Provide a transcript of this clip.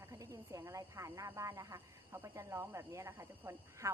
เขาได้ยินเสียงอะไรผ่านหน้าบ้านนะคะ เขาก็จะร้องแบบนี้แหละค่ะทุกคนเห่า